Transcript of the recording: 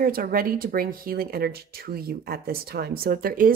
Spirits are ready to bring healing energy to you at this time. So if there is